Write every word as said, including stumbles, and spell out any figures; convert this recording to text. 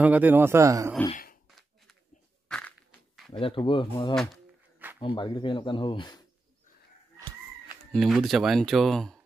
ᱜᱟᱛᱮ ᱱᱚᱣᱟ ᱥᱟ ᱜᱟᱡᱟᱲ ᱴᱷᱩᱵᱟᱹ ᱱᱚᱣᱟ ᱫᱚ ᱵᱟᱲᱜᱮ ᱞᱮᱠᱟ ᱧᱮᱞᱚᱜ ᱠᱟᱱ ᱦᱳ। ᱱᱤᱢᱵᱩ ᱫᱚ ᱪᱟᱵᱟᱭᱮᱱ ᱪᱚ।